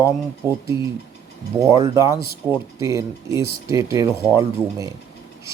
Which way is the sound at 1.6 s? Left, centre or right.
Centre.